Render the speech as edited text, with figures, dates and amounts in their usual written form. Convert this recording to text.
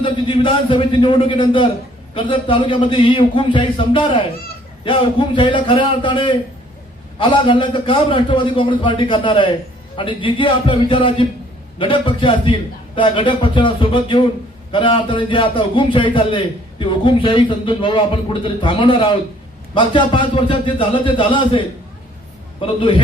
जी विधानसभेची निवडणुकीनंतर कर्जत तालुक्यामध्ये ही हुकुमशाही संपणार आहे. या हुकुमशाहीला खऱ्या अर्थाने आला घालण्याचं काम राष्ट्रवादी काँग्रेस पार्टी करणार आहे. आणि जी जी आपल्या विचाराची घटक पक्ष असतील, त्या घटक पक्षाला सोबत घेऊन खऱ्या अर्थाने जे आता हुकुमशाही चालले, ती हुकुमशाही संतोष भाऊ आपण कुठेतरी थांबवणार आहोत. मागच्या 5 वर्षात जे झालं ते झालं असेल, परंतु हे